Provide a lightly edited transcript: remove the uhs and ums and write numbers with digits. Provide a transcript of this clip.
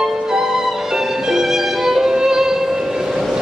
(no speech)